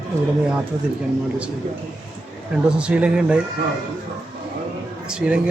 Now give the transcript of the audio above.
ഇവിടെ നിന്ന് യാത്ര തിരിക്കാൻ മാൽഡീവ്സിലേക്ക്. 2 ദിവസം ശ്രീലങ്ക ഉണ്ടായി. ശ്രീലങ്ക.